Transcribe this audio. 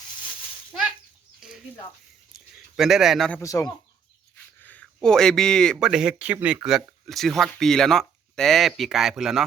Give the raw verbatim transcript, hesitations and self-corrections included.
เป็นได้ไดเนาะท่านผู้ชม โอ้เอบีบ่ได้เฮ็ดคลิปนี่เกือบสิฮอดปีแล้วเนาะแต่ปีกายพุ่นแล้วเนาะ